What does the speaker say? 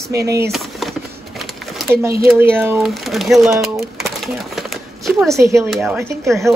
Mayonnaise in my Helio or Hillo. I keep wanting to say Helio. I think they're